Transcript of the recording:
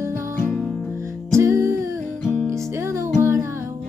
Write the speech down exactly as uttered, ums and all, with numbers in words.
Belong to. You're still the one I